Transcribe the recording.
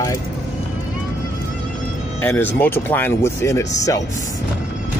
And is multiplying within itself.